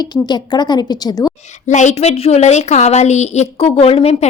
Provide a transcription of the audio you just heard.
మీకు ఇంకెక్కడ కనిపించదు. Light weight jewellery కావాలి, ఎక్కువ గోల్డ్ మేము.